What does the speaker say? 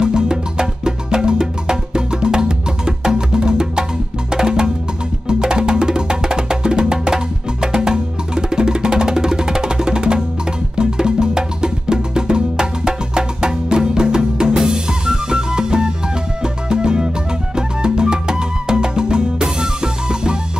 (no speech)